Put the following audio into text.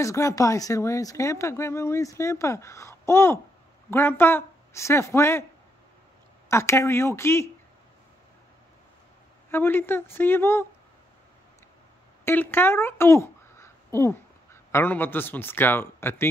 Where's Grandpa? I said, where's Grandpa? Grandma, where's Grandpa? Oh, Grandpa se fue a karaoke. Abuelita se llevó el carro. Oh, oh. I don't know about this one, Scout. I think.